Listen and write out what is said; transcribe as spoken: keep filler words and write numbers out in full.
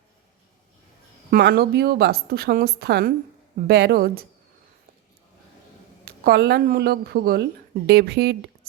মানবীয় বাস্তুসংস্থান ব্যারোজ, কল্যাণমূলক ভূগোল ডেভিড।